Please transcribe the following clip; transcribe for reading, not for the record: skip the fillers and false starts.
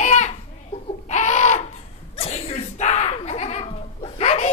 Finger stop!